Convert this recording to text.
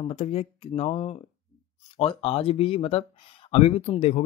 मतलब ये नाउ और आज भी मतलब अभी भी तुम देखोगे।